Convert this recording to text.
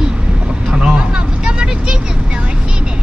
よかったな。ママ、豚丸チーズって美味しいです。